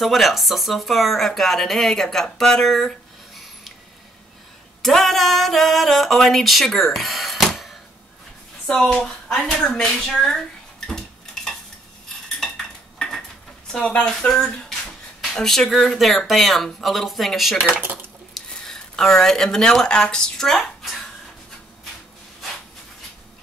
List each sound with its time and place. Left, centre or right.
0.0 s speech: centre
4.8 s speech: centre
8.6 s speech: centre
10.9 s cutlery: centre
13.7 s speech: centre
17.6 s speech: right
18.3 s speech: centre